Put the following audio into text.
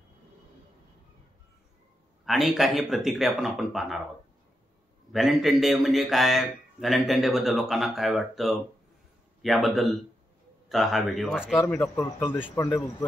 आणि काही प्रतिक्रिया पण आपण पाहणार आहोत. व्हॅलेंटाईन डे म्हणजे काय, व्हॅलेंटाईन डेबद्दल लोकांना काय वाटतं, याबद्दलचा हा व्हिडिओ आहे. नमस्कार, मी डॉक्टर विठ्ठल देशपांडे बोलतोय.